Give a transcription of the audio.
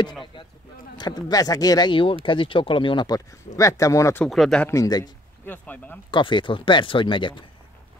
Hát veszek én, jó, kezit csókolom, jó napot. Vettem volna cukrot, de hát mindegy. Jössz majd be, nem? Kafét hoz, persze, hogy megyek.